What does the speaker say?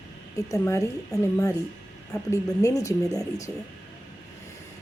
એ તમારી અને મારી, આપણી બંનેની જિમ્મેદારી છે.